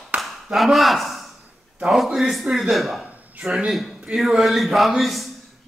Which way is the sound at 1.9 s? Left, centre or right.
Centre.